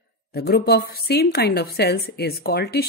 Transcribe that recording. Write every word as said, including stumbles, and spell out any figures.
The group of same kind of cells is called tissue.